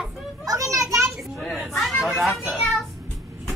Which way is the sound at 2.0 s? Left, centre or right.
Centre.